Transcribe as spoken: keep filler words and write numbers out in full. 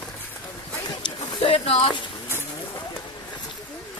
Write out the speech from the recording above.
Tuyệt rồi.